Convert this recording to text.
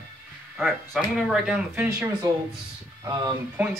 Alright, so I'm going to write down the finishing results, points.